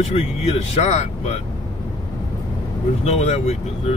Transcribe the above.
Wish we could get a shot, but there's no way that